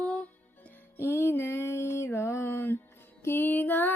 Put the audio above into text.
이내 이런 기다.